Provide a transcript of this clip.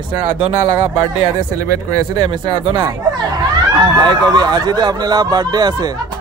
Mister Adona laga birthday yate celebrate kuri ase de, Mister Adona. Hi kobi, aji to apni laga birthday ase.